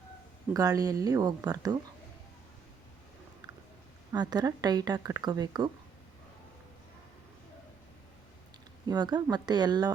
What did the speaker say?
ಗಾಳಿಯಲ್ಲಿ ಹೋಗಬಾರ್ದು. ಆ ಥರ ಟೈಟಾಗಿ ಕಟ್ಕೋಬೇಕು. ಇವಾಗ ಮತ್ತೆ ಎಲ್ಲ.